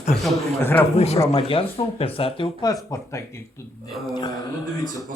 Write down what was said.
Щоб графу громадянства вписати в паспорт, так як тут йде. Ну, дивіться, по